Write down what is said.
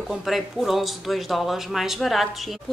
Eu comprei por 11, 2 dólares mais baratos. E